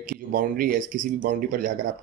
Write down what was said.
की जो बाउंड्री है, किसी भी बाउंड्री पर जाकर आप।